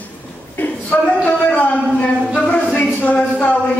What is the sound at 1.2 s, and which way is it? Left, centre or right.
A man's voice, left.